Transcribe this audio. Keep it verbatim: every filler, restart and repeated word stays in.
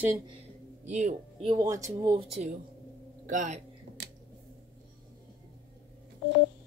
You you want to move to. Guy.